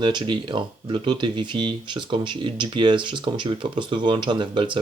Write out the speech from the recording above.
Czyli o, Bluetoothy, Wi-Fi, wszystko musi, GPS, wszystko musi być po prostu wyłączane w belce.